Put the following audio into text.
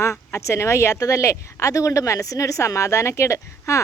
അച്ഛന് വയ്യാത്തതല്ലേ, അതുകൊണ്ട് മനസ്സിനൊരു സമാധാനക്കേട്.